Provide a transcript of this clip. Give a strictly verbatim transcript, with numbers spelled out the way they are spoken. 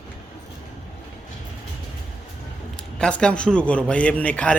কাজ কাম শুরু করো ভাই, এমনি খারে।